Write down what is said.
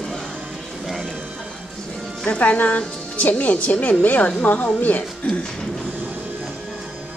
再翻呢，前面，前面，没有那么后面。